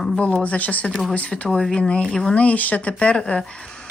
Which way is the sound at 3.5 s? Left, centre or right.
Centre.